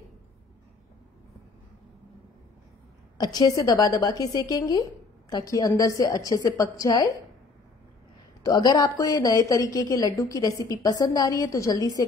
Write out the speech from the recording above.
अच्छे से दबा दबा के सेकेंगे ताकि अंदर से अच्छे से पक जाए। तो अगर आपको ये नए तरीके के लड्डू की रेसिपी पसंद आ रही है तो जल्दी से